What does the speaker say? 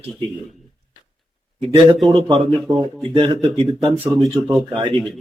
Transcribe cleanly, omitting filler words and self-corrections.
പറ്റിക്കുന്നത്. ഇദ്ദേഹത്തോട് പറഞ്ഞിട്ടോ ഇദ്ദേഹത്തെ തിരുത്താൻ ശ്രമിച്ചിട്ടോ കാര്യമില്ല.